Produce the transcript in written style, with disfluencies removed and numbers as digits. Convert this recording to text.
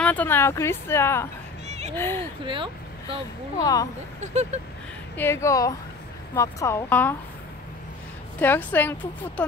맞잖아요. 그리스야. 오, 그래요? 나 몰랐는데. 이거 마카오. 아, 대학생 풋풋한.